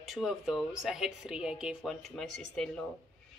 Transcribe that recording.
Two of those, I had three, I gave one to my sister-in-law.